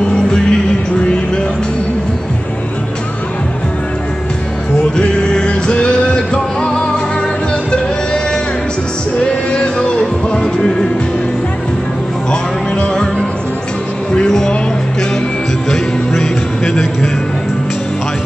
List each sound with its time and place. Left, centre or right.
0.1 s music: centre
4.9 s music: left
9.2 s music: left
12.3 s music: left
14.1 s music: centre
16.2 s music: centre